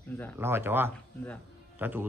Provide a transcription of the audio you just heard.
Dạ. Là hỏi cháu à? Dạ. Cháu chủ.